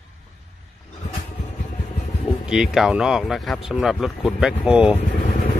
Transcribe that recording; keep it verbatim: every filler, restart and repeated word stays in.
บุ้งกีเก่านอกนะครับสำหรับรถขุดแบ็คโฮ